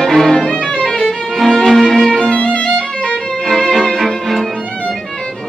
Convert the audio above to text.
(no speech)